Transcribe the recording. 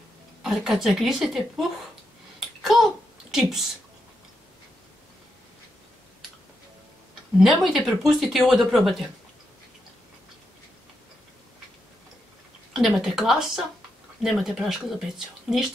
A kad zagrizete, kao čips. Nemojte propustiti ovo da probate. Nemate kvasca, nemate praška za pecivo, ništa.